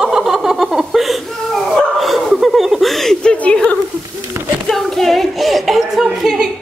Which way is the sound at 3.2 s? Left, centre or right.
Left.